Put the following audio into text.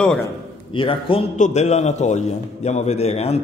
Allora, il racconto dell'Anatolia. Andiamo a vedere.